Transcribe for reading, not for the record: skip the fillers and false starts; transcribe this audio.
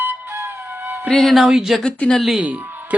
ಪ್ರಿಯರೇ, ನಾವು ಈ ಜಗತ್ತಿನಲ್ಲಿ.